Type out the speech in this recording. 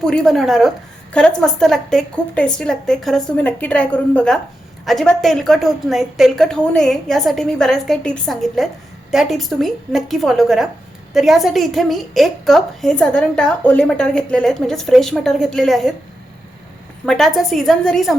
पुरी बनवणार आहोत. खरंच मस्त लागते, खूप टेस्टी लागते. खरंच तुम्ही नक्की ट्राय करून बघा. अजिबात तेलकट होत नाही. तेलकट होऊ नये यासाठी मी बऱ्याच काही टिप्स सांगितल्यात, त्या टिप्स तुम्ही नक्की फॉलो करा. तर यासाठी इथे मी 1 कप हे साधारणतः ओले मटार घेतलेले आहेत, म्हणजेच फ्रेश मटार घेतलेले आहेत. मटाचा सीझन जरी